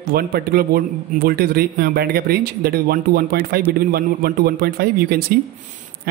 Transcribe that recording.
One particular voltage band gap range, that is 1 to 1.5, between 1 to 1.5 you can see.